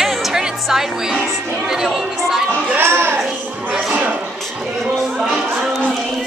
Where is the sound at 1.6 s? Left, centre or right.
Centre.